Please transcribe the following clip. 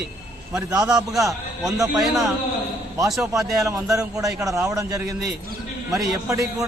మరి దాదాపుగా 100 పైన భాషోపాధ్యాయులం అందరం కూడా ఇక్కడ రావడం జరిగింది. మరి ఎప్పటికి కూడా.